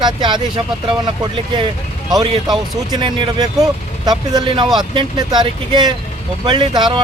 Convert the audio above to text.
ಆದೇಶ ಪತ್ರವನ್ನು ಕೊಡಲಿಕ್ಕೆ ಅವರಿಗೆ ತಾವು ಸೂಚನೆ ನೀಡಬೇಕು. ತಪ್ಪಿದಲ್ಲಿ ನಾವು 18ನೇ ತಾರೀಕಿಗೆ ಹುಬ್ಬಳ್ಳಿ ಧಾರವಾಡ.